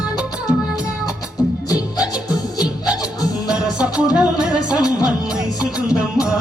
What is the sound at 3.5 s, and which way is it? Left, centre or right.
Music, centre.